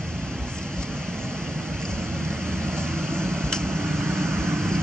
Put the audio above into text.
(no speech)